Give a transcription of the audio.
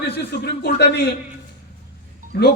दिवशी सुप्रीम कोर्टाने लोक.